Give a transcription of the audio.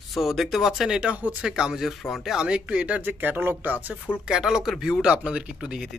So দেখতে পাচ্ছেন এটা হচ্ছে কামিজের ফ্রন্টে। আমি একটু এটার যে ক্যাটালগটা আছে ফুল ক্যাটালগের ভিউটা আপনাদেরকে একটু দেখিয়ে দিচ্ছি।